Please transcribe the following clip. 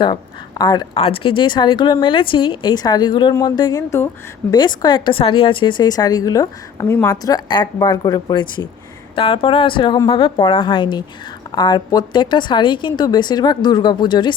সব। আর আজকে যেই শাড়িগুলো মেলেছি, এই শাড়িগুলোর মধ্যে কিন্তু বেশ কয়েকটা শাড়ি আছে, সেই শাড়িগুলো আমি মাত্র একবার করে পরেছি, তারপর আর সেরকমভাবে পরা হয়নি। আর প্রত্যেকটা শাড়ি কিন্তু বেশিরভাগ দুর্গাপুজোরই।